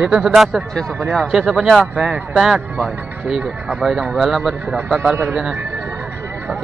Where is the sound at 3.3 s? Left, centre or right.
Centre.